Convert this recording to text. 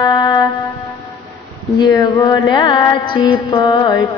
येवल्याची.